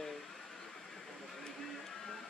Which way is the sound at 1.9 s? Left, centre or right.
Centre.